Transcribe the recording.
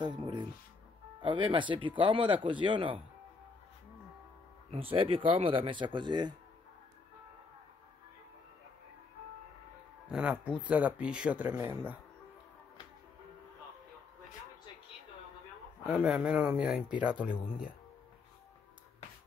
Sto morendo. Vabbè, ma sei più comoda così o no? Non sei più comoda messa così? È una puzza da piscio tremenda. Vabbè, almeno non mi ha impirato le unghie.